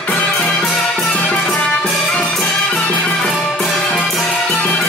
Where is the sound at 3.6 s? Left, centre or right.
Centre.